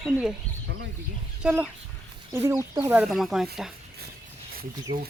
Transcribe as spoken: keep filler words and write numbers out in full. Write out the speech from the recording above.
কোন দিকে? চলো এদিকে। চলো, এদিকে উঠতে হবে আরো তোমাকে অনেকটা। এদিকে।